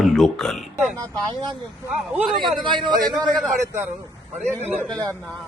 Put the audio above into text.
Local. తాగినా అని తెలుసు. ఊదు మరి. పడేస్తారు. నేను ఉరకలే అన్నా.